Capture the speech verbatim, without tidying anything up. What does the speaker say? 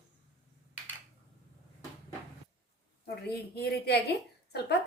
ನೋಡ್ರಿ, ಈ ರೀತಿಯಾಗಿ ಸ್ವಲ್ಪ.